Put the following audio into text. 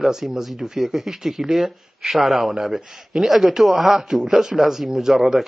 ثلاثی مەزید فیەکە هیچ شتێکی لێ شاراوە نابێ. یعنی ئەگە تۆ هاتوو لە ثلاثی مجردە.